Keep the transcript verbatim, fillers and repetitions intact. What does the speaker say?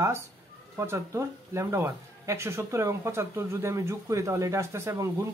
Plus পঁচাত্তর lambda one. একশো সত্তর এবং পঁচাত্তর যদি আমি যোগ করি তাহলে এটা আসতেছে এবং গুণ।